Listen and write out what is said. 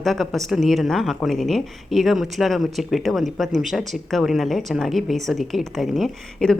ಅರ್ಧ ಕಪ್ಪಷ್ಟು ನೀರನ್ನು ಹಾಕ್ಕೊಂಡಿದ್ದೀನಿ. ಈಗ ಮುಚ್ಚಳನ ಮುಚ್ಚಿಟ್ಬಿಟ್ಟು ಒಂದು 20 ನಿಮಿಷ ಚಿಕ್ಕ ಉರಿನಲ್ಲೇ ಚೆನ್ನಾಗಿ ಬೇಯಿಸೋದಕ್ಕೆ ಇಡ್ತಾಯಿದ್ದೀನಿ. ಇದು.